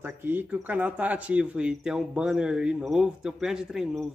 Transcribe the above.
Tá aqui que o canal tá ativo e tem um banner aí novo, tem um pé de trem novo.